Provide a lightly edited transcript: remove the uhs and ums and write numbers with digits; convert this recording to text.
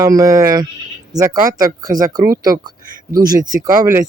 Саме закаток, закруток дуже цікавляться.